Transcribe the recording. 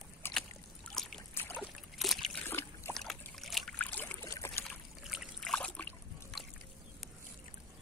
(no speech)